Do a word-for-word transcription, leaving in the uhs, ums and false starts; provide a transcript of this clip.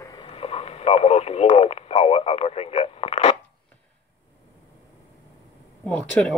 I'm on as low power as I can get. We'll turn it